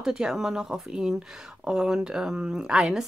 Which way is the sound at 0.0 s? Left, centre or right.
Centre.